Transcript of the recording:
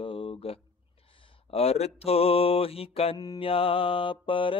अर्थो हि कन्या।